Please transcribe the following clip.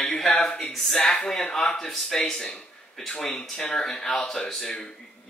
You have exactly an octave spacing between tenor and alto, so you